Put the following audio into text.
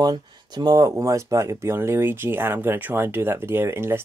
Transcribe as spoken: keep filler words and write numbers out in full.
Tomorrow will most likely be on Luigi, and I'm gonna try and do that video in less